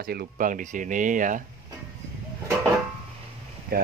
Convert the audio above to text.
Kasih lubang di sini ya.